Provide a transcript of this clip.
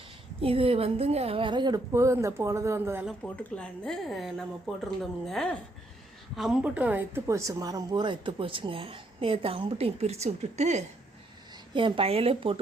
இது வந்துங்க விறகடுப்பு இந்த போனது வந்ததெல்லாம் போட்டுக்கலான்னு நம்ம போட்டிருந்தோமுங்க. அம்புட்டும் இத்து போச்சு, மரம் பூரா இத்து போச்சுங்க. நேற்று அம்புட்டையும் பிரித்து விட்டுட்டு என் பயலே போட்டு.